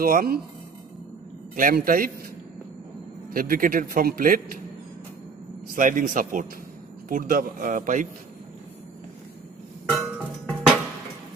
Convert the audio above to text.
One clamp type, fabricated from plate, sliding support. Put the pipe.